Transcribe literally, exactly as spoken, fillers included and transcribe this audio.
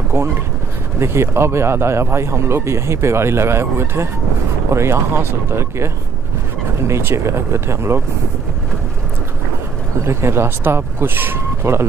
कुंड। देखिए अब याद आया भाई, हम लोग यहीं पे गाड़ी लगाए हुए थे और यहाँ से उतर के नीचे गए हुए थे हम लोग, लेकिन रास्ता अब कुछ थोड़ा।